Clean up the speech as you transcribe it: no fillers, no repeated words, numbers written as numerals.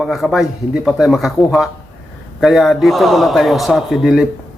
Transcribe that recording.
Mga kabay, hindi pa tayo makakuha. Kaya dito muna tayo sa Fidelip.